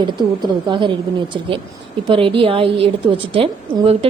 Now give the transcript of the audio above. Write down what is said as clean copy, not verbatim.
எடுத்து ஊற்றுறதுக்காக ரெடி பண்ணி வச்சுருக்கேன். இப்போ ரெடி ஆகி எடுத்து வச்சுட்டேன். உங்கள்கிட்ட.